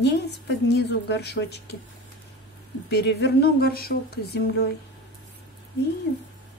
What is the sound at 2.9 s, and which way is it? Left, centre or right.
A woman's voice, left.